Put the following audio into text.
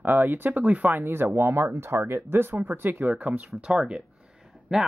You typically find these at Walmart and Target. This one in particular comes from Target. Now,